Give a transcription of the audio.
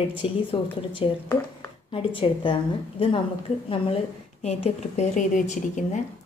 Red chilli സോസോട് ചേർത്ത് അടിച്ചെടുത്തതാണ്. ഇത് നമ്മൾ നേരത്തെ പ്രിപ്പയർ ചെയ്ത് വെച്ചിരിക്കുന്ന